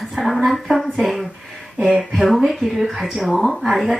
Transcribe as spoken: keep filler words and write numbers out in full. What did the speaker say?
사람은 한평생 예, 배움의 길을 가죠. 아이가.